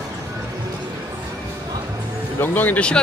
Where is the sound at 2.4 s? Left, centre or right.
Left.